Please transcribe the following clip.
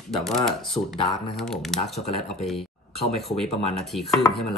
แบบว่าสูตร dark นะครับผม dark chocolate เอาไปเข้าไมโครเวฟประมาณนาทีครึ่งให้มัน